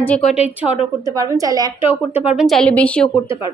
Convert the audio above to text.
যে কয়টা ইচ্ছা অর্ডার করতে পারবেন, চাইলে একটাও করতে পারবেন, চাইলে বেশিও করতে পারবেন।